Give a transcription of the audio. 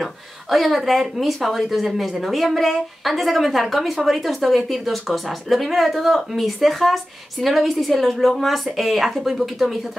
Hoy os voy a traer mis favoritos del mes de noviembre. Antes de comenzar con mis favoritos tengo que decir dos cosas. Lo primero de todo, mis cejas. Si no lo visteis en los vlogmas, hace muy poquito me hice otra